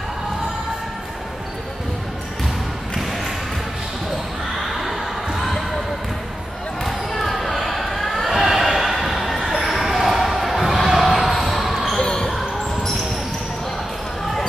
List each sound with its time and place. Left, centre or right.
4.7 s a sound: centre
6.8 s basketball bounce: centre
8.3 s a sound: centre
9.7 s basketball bounce: centre
12.0 s basketball bounce: left
12.3 s basketball bounce: centre